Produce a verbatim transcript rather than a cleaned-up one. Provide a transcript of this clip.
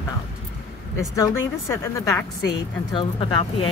Belt. They still need to sit in the back seat until about the